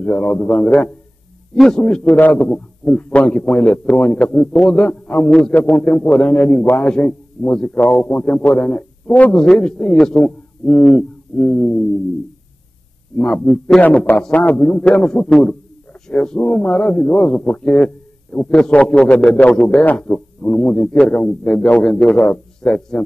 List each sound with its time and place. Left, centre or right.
0.0 s a man's voice: centre
13.1 s a man's voice: centre